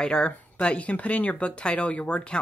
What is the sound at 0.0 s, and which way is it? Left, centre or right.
Speech, centre.